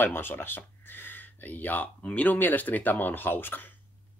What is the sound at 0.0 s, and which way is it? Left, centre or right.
Speech, left.